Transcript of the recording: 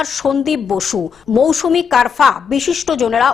Sandeep Basu, Mousumi কারফা বিশিষ্টজনেরা।